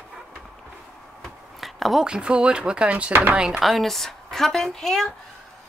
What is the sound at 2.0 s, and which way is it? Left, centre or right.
Speech, centre.